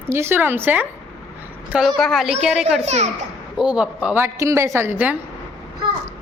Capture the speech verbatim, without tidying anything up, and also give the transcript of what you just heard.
જીસુ રમશે એમ? તો લોકો હાલી ક્યારે કરશે? ઓ બાપ્પા, વાટકીમાં બેસાડી દીધું એમ. હા.